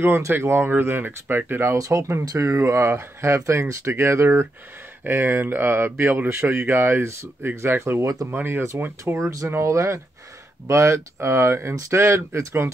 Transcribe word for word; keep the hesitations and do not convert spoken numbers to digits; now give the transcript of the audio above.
Going to take longer than expected. I was hoping to uh, have things together and uh, be able to show you guys exactly what the money has went towards and all that. But uh, instead, it's going to